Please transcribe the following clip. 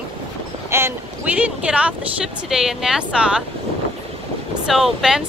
And we didn't get off the ship today in Nassau, so Ben